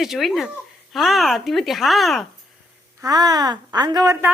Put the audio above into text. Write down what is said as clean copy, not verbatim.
होईल ना. हा, ती म्हणते हा हा अंगावर.